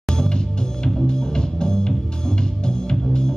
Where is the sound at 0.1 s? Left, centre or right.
Centre.